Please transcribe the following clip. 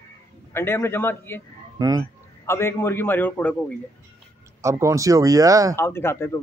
अंडे हमने जमा किए। अब एक मुर्गी हमारी और कुड़क हो गई है। अब कौन सी हो गई है? आप दिखाते तो।